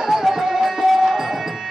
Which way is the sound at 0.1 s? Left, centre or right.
Centre.